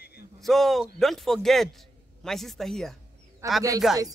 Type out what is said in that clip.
So don't forget my sister here, Abigail.